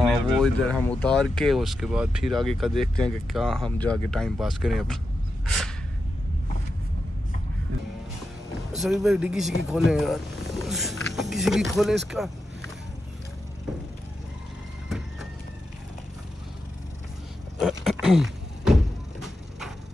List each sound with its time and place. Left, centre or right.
0.0 s speech: centre
8.7 s speech: centre
14.9 s music: centre
17.6 s a sound: centre